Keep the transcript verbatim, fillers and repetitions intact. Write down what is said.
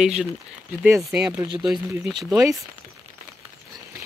De, de dezembro de dois mil e vinte e dois.